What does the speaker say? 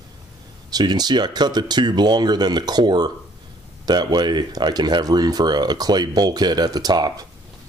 So you can see I cut the tube longer than the core. That way I can have room for a clay bulkhead at the top.